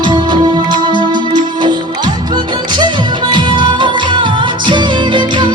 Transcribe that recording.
అద్భుతం చేయవయ్యా నా జీవితం.